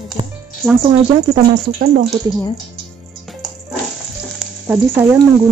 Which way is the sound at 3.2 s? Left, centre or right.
Centre.